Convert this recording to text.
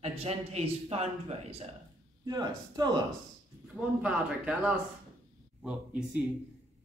Agente's fundraiser. Yes, tell us. Come on, Patrick, tell us. Well, you see,